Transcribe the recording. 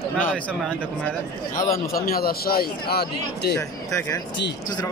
ماذا يسمى عندكم هذا؟ هذا نسميه هذا شاي عادي، tea. Tea. Tea. تزرع.